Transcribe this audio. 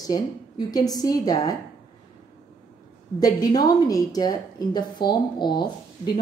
You can see that the denominator in the form of